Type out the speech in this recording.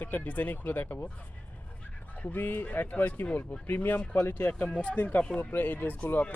একটা ডিজাইনই খুলে দেখাবো। খুবই একবার কি বলবো, প্রিমিয়াম কোয়ালিটি একটা মসলিন কাপড়ের উপরে এই ড্রেসগুলো।